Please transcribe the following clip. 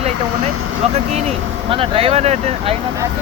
అయితే ఉన్నాయి. ఒక కీని మన డ్రైవర్ అయిన.